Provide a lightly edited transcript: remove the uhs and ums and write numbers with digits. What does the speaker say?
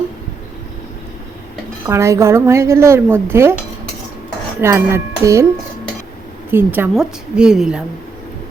কড়াই গরম হয়ে গেলে এর মধ্যে রান্নার তেল 3 চামচ দিয়ে দিলাম।